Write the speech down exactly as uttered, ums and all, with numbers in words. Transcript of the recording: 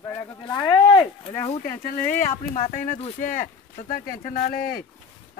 પેલા એ એટલે હું ટેન્શન લે, આપણી માતા એના દોષે તો તાર ટેન્શન ના લે.